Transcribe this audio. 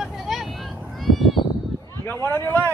You got one on your left.